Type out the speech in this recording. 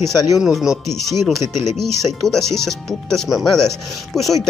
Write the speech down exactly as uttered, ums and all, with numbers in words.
Salió en los noticieros de Televisa y todas esas putas mamadas. Pues hoy